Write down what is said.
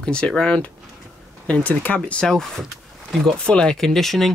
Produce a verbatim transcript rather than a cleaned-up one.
Can sit round. And into the cab itself, you've got full air conditioning.